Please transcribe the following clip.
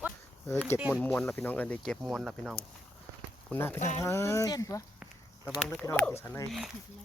เออเก็บมวนๆละพี่น้องเออได้เก็บมวนละพี่น้อง คุณน่าพี่น้องเอ้ย เต้นตัว ระวังด้วยพี่น้องที่สันเลย